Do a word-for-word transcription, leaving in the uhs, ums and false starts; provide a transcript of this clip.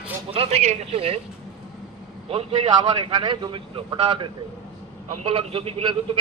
ও কোথা থেকে এসে বলছে যে আমার এখানে জমি ছিল, হঠাৎ এসে। আমি বললাম জমি ছিল তো।